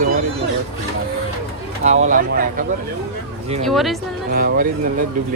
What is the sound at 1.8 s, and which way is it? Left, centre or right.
Speech, right.